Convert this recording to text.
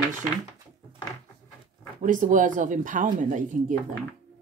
What is the words of empowerment that you can give them?